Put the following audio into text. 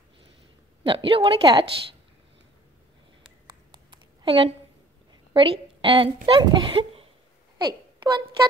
No, you don't want to catch. Hang on. Ready? And no. Hey, come on, catch.